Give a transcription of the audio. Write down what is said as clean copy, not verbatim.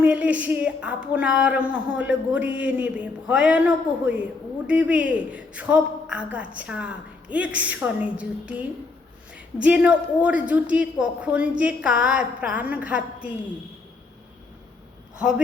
মেলে সে আপনার মহল গড়িয়ে নেবে, ভয়ানক হয়ে উঠবে সব আগাছা একক্ষণে জুটি। যেন ওর জুটি কখন যে কার প্রাণঘাতী হবে।